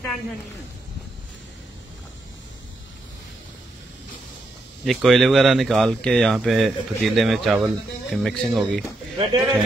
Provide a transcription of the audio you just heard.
ये कोयले वगैरह निकाल के यहाँ पे पतीले में चावल की मिक्सिंग होगी।